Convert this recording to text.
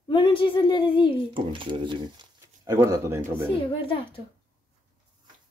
Ma non ci sono gli adesivi. Come non ci sono gli adesivi? Hai guardato dentro bene? Sì, ho guardato.